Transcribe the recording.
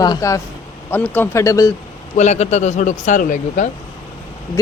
આ અનકમ્ફર્ટેબલ ઓલા કરતાં તો થોડુંક સારું લાગ્યું કા.